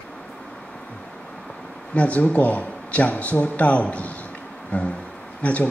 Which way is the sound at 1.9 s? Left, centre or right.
Left.